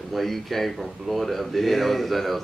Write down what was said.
When you came from Florida up there, that was the joint that was.